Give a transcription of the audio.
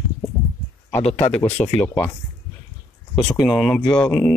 Adottate questo filo qua. Questo qui non vi ho,